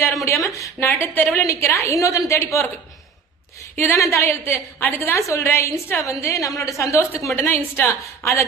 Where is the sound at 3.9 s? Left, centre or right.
Left.